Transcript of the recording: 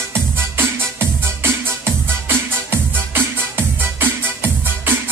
(no speech)